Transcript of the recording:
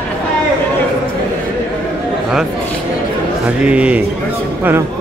A ver, aquí, bueno.